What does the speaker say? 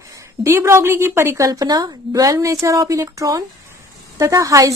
De Broglie की परिकल्पना dual nature of electron तथा।